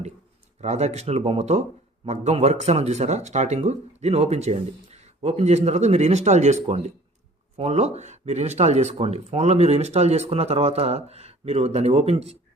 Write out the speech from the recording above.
రాధాకృష్ణుల బొమ్మతో మగ్గం వర్క్స్ అని చూసారా స్టార్టింగ్, దీన్ని ఓపెన్ చేయండి. ఓపెన్ చేసిన తర్వాత మీరు ఇన్స్టాల్ చేసుకోండి. ఫోన్లో మీరు ఇన్స్టాల్ చేసుకోండి. ఫోన్లో మీరు ఇన్స్టాల్ చేసుకున్న తర్వాత మీరు దాన్ని ఓపెన్.